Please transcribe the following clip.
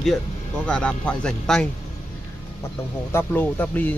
Điện, có cả đàm thoại rảnh tay, mặt đồng hồ táp lô táp ly.